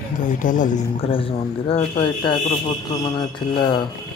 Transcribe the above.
ତ ଏଇଟା ହେଲା ଲିଙ୍ଗରାଜ ମନ୍ଦିର। ତ ଏଇଟା ଆଗରୁ ବହୁତ ମାନେ ଥିଲା।